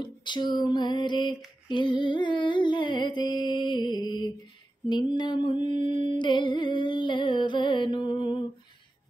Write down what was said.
ಮುಚ್ಚುಮರೆ ಇಲ್ಲದೆ ನಿನ್ನ ಮುಂದೆಲ್ಲವನು.